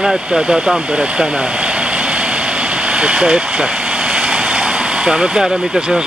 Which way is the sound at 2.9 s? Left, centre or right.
Centre.